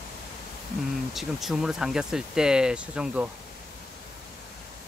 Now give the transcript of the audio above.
지금 줌으로 당겼을 때 저 정도.